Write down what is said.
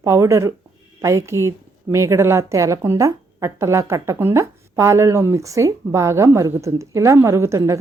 Powder పైకి మేగడలా తేలకుండా, అట్టలా కట్టకుండా పాలల్లో మిక్స్ అయ్యి బాగా మరుగుతుంది. ఇలా మరుగుతుండగా